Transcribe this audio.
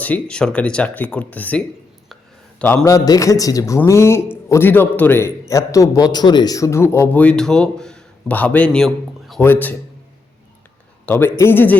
সরকারি চাকরি করতেছি। তো আমরা দেখেছি যে ভূমি অধিদপ্তরে এত বছরে শুধু অবৈধভাবে নিয়োগ হয়েছে। তবে এই যে যে